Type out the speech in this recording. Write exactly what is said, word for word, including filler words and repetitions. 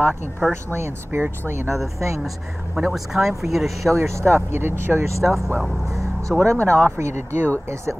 Talking personally and spiritually and other things, when it was time for you to show your stuff, you didn't show your stuff well. So what I'm gonna offer you to do is that